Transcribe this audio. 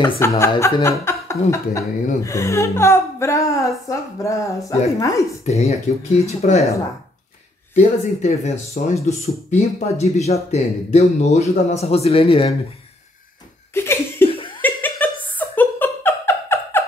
Esse naipe, né? Não tem, não tem. Abraço, abraço. Ah, tem mais? Tem aqui o kit pra ela. Lá. Pelas intervenções do Supimpa de Bijatene, deu nojo da nossa Rosilene M. Que que é isso?